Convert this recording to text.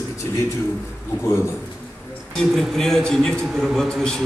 Пятилетию «Лукойла». Предприятий нефтеперерабатывающего.